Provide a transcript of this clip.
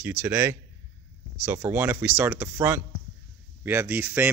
You today. So for one, if we start at the front, we have the famous